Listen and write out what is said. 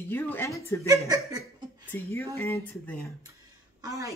You and to them. To you and to them. All right.